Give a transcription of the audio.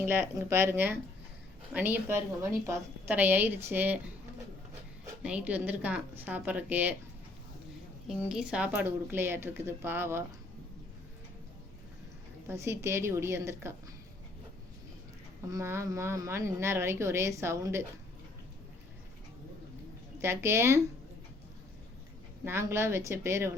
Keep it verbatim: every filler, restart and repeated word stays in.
இங்கே பாருங்கள், மணியை பாருங்கள், மணி பத்தரை ஆயிடுச்சு. நைட்டு வந்திருக்கான் சாப்பிட்றக்கு. எங்கேயும் சாப்பாடு கொடுக்கலையாட்டிருக்குது, பாவம். பசி தேடி ஓடி வந்திருக்கான். அம்மா அம்மா அம்மான்னு இன்னார் வரைக்கும் ஒரே சவுண்டு. ஜாக்கே, நாங்களாக வச்ச பேர்.